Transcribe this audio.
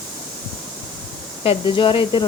పెద్ద జార్ అయితే.